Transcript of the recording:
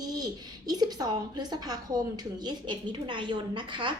ที่ 22 พฤษภาคมถึง 21 มิถุนายนนะคะ